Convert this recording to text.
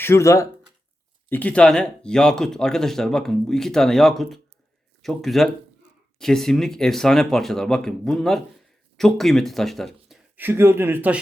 Şurada iki tane yakut. Arkadaşlar bakın, bu iki tane yakut çok güzel kesimlik efsane parçalar. Bakın bunlar çok kıymetli taşlar. Şu gördüğünüz taş.